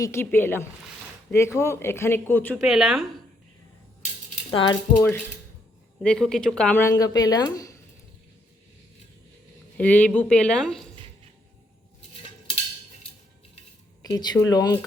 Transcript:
কি কি পেলাম দেখো, এখানে কচু পেলাম, তারপর দেখো কিছু কামরাঙ্গা পেলাম, লেবু পেলাম, কিছু লঙ্কা।